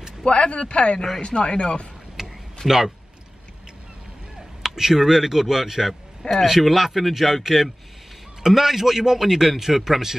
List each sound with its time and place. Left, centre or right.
0.2 s a man's voice: left
2.2 s a sound: centre
2.6 s speech: left
4.7 s a man's voice: centre
8.4 s a man's voice: centre